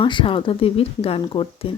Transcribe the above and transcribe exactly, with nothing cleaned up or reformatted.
মা সারদা দেবীর গান করতেন।